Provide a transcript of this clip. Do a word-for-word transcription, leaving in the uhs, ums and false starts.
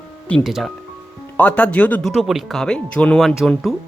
তিনটে জায়গা। অর্থাৎ যেহেতু দুটো পরীক্ষা হবে, zone one, zone two.